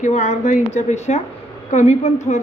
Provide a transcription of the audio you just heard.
किंवा अर्धा इंचापेक्षा कमी पण थर.